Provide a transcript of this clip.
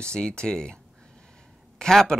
Capital.